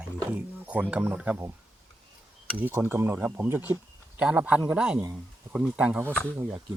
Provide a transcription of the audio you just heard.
อยู่ที่คนกำหนดครับผม อยู่ที่คนกำหนดครับ ผมจะคิดจานละพันก็ได้เนี่ยคนมีตังค์เขาก็ซื้อเขาอยากกิน